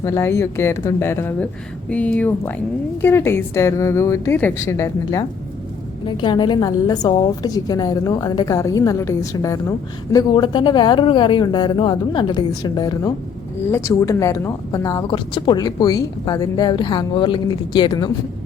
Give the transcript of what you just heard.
മലായി ഒക്കെ ആയിരുന്നു ഉണ്ടായിരുന്നത്. അയ്യോ, ഭയങ്കര ടേസ്റ്റായിരുന്നു അത്, ഒരു രക്ഷയുണ്ടായിരുന്നില്ല. ഇതിനൊക്കെ ആണെങ്കിലും നല്ല സോഫ്റ്റ് ചിക്കൻ ആയിരുന്നു. അതിന്റെ കറിയും നല്ല ടേസ്റ്റ് ഉണ്ടായിരുന്നു. ഇതിന്റെ കൂടെ തന്നെ വേറൊരു കറിയും ഉണ്ടായിരുന്നു, അതും നല്ല ടേസ്റ്റ് ഉണ്ടായിരുന്നു. നല്ല ചൂടുണ്ടായിരുന്നു. അപ്പം നാവ് കുറച്ച് പൊള്ളിപ്പോയി. അപ്പം അതിന്റെ ആ ഒരു ഹാങ് ഓവറിൽ ഇങ്ങനെ ഇരിക്കുകയായിരുന്നു.